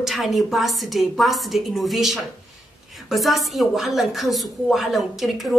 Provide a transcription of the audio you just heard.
Mutane ba su da innovation, ba za su iya wahalan kansu ko wahalan kirkiro.